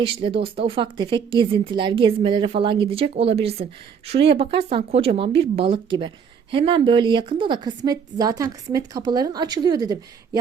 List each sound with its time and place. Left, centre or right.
0.0 s speech: right